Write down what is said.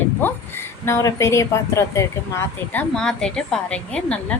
இப்போது நான் ஒரு பெரிய பாத்திரத்துக்கு மாற்றிட்டேன். மாற்றிட்டு பாருங்கள், நல்லா.